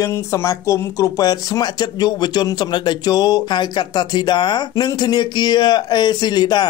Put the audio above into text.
ងសមាគមគ្រូពេទ្យស្ម័គ្រចិត្តយុវជនសម្ដេចតេជោហៅកាត់ថាធីតា និងធនាគារអេស៊ីលីដា។